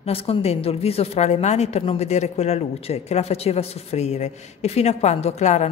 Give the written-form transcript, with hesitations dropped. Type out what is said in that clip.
Nascondendo il viso fra le mani per non vedere quella luce che la faceva soffrire, e fino a quando Clara